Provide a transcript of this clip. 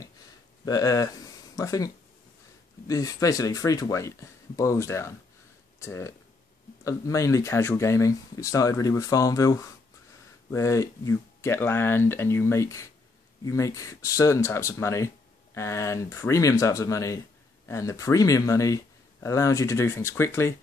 But I think it's basically Free2Wait boils down to mainly casual gaming. It started really with Farmville, where you get land and you make certain types of money and premium types of money, and the premium money allows you to do things quickly.